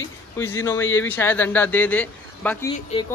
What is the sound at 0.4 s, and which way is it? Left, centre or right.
Speech, centre.